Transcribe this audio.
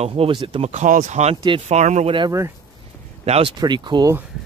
What was it? The McCall's Haunted Farm or whatever. That was pretty cool.